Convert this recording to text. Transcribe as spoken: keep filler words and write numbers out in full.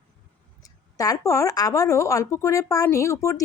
তারপর আবারও অল্প করে পানি উপর।